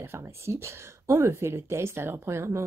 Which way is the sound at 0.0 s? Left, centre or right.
Right.